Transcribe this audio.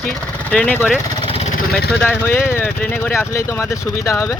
ট্রেনে করে। তো মেচেদায় হয়ে ট্রেনে করে আসলেই তোমাদের সুবিধা হবে।